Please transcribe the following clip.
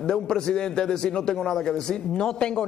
De un presidente es decir, no tengo nada que decir. No tengo.